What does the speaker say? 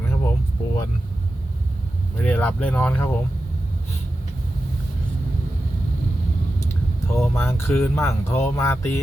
ครับผมป่วน ไม่ได้หลับได้นอนครับผม โทรมาคืนมั่งโทรมาตี